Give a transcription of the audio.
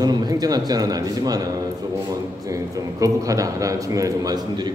저는 뭐 행정학자는 아니지만은 조금은 좀 거북하다라는 측면을 좀 말씀드리고.